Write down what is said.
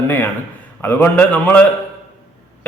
തന്നെയാണ്. അതുകൊണ്ട് നമ്മൾ